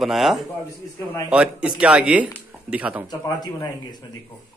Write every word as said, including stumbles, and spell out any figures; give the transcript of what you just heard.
बनाया देखो अब इस, इसके बनाएंगे और इसके आगे दिखाता हूँ। चपाती बनाएंगे इसमें देखो।